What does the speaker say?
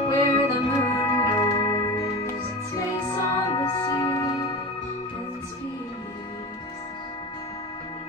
Where the moon goes, its face on the sea and speaks.